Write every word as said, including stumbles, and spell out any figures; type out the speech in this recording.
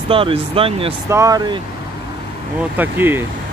Старые здания, старые. Вот такие.